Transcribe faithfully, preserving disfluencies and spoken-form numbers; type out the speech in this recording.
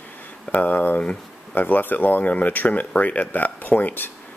Um, I've left it long and I'm gonna trim it right at that point.